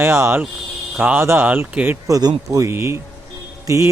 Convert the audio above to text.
காதால் கேட்பதும் பொய்.